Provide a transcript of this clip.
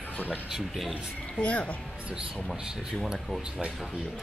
For like 2 days. Yeah. There's so much. If you want to go to like a real